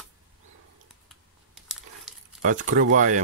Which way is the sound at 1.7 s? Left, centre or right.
Centre.